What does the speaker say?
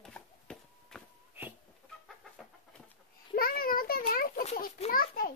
Mami, no te vean que te explote.